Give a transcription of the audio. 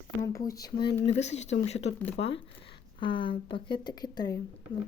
Мабуть, мене не вистачить, тому що тут два, а пакетики три.